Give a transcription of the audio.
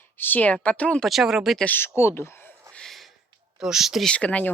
Ще патрон почав робити шкоду. Тож трішки на нього.